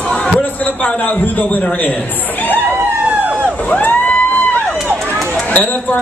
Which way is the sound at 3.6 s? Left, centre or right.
Left.